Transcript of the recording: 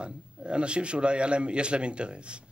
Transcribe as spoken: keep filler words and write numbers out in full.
אנשים שאולי להם, יש להם אינטרס.